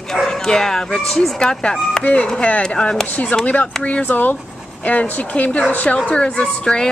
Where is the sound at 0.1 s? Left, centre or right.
Centre.